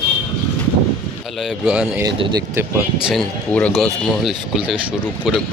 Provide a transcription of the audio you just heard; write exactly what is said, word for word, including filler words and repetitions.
Hello everyone, এই যে দেখতে পাচ্ছেন পুরো গজমহল স্কুল থেকে শুরু করে।